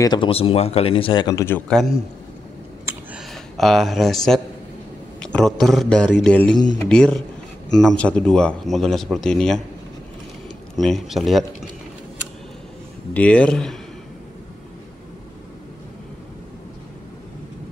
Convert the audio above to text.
Oke teman-teman semua, kali ini saya akan tunjukkan resep router dari D-Link DIR 612. Modelnya seperti ini ya. Nih bisa lihat DIR.